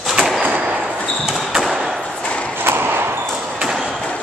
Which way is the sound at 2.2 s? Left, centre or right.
Left.